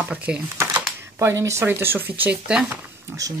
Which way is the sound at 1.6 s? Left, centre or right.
Right.